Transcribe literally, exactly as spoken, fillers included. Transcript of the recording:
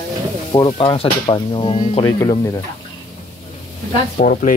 Puro parang sa Japan yung curriculum nila. Puro play.